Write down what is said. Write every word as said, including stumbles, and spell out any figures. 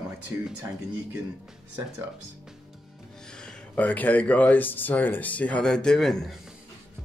My two Tanganyikan setups. Okay guys, so let's see how they're doing.